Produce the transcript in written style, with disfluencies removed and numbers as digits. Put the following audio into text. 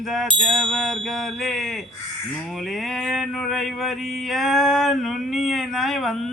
தேவர்களே நூலே நுழைவரிய நுண்ணியனாய்.